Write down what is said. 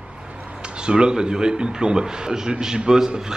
Ce vlog va durer une plombe. J'y bosse.